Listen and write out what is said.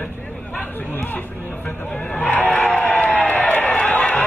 Segundo Recife, enfrenta a primeira rodada.